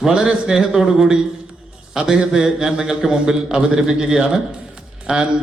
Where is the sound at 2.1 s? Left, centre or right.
Centre.